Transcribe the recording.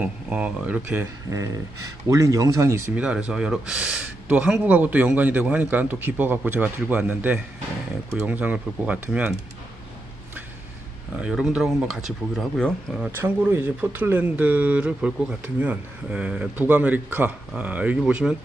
이렇게 올린 영상이 있습니다. 그래서 또 한국하고 또 연관이 되고 하니까 또 기뻐갖고 제가 들고 왔는데 그 영상을 볼 것 같으면 여러분들하고 한번 같이 보기로 하고요. 참고로 이제 포틀랜드를 볼 것 같으면 북아메리카, 여기 보시면.